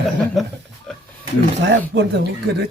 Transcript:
Sai pun tu ke.